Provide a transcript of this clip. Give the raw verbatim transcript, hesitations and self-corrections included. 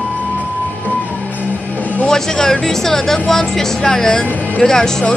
不过这个绿色的灯光确实让人有点熟。